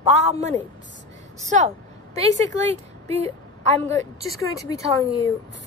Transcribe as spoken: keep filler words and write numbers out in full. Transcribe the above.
Five minutes. So, basically, be, I'm go- just going to be telling you.